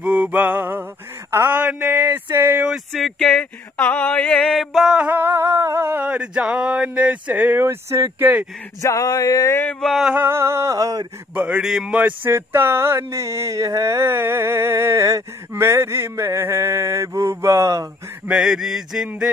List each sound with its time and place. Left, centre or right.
0.0 s music: centre
1.5 s speech: centre
2.7 s a sound: centre
4.6 s music: centre
5.0 s speech: right
5.3 s humming: right
6.0 s speech: centre; by 8.4 s right
8.8 s male singing: left
9.8 s speech: centre
10.1 s a sound: right
11.3 s speech: centre
11.6 s speech: centre
12.3 s a sound: right
18.2 s speech: centre